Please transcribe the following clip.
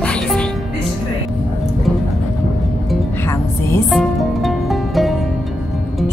Amazing. Houses.